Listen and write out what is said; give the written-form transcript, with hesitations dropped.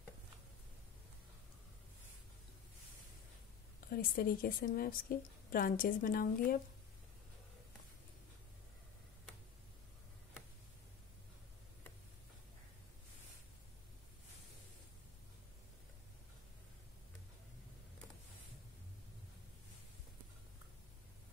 और इस तरीके से मैं उसकी ब्रांचेस बनाऊंगी। अब।